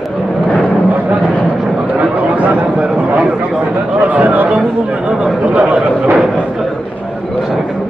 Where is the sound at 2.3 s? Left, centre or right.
Right.